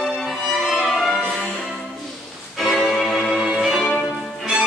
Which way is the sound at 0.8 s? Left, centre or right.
Centre.